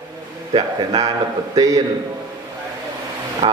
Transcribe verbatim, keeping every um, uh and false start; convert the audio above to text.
តក្កណានុបទាន។